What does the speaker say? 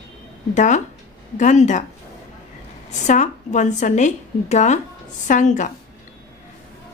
The ಗಂಧ, ಸ 1 0 ಗ ಸಂಘ.